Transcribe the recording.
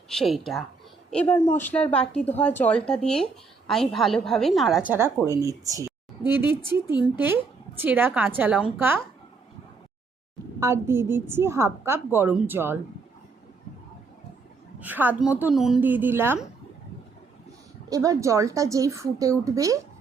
সেইটা। এবার মশলার বাটি ধোয়া জলটা দিয়ে আমি ভালোভাবে নাড়াচাড়া করে নিচ্ছি। দিয়ে দিচ্ছি 3টে চেরা কাঁচা লঙ্কা আর দিয়ে দিচ্ছি হাফ কাপ গরম জল। স্বাদ মতো নুন দিয়ে দিলাম। এবার জলটা যেই ফুটে উঠবে।